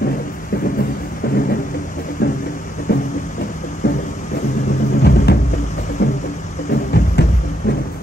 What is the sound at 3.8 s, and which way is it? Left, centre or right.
Music, left.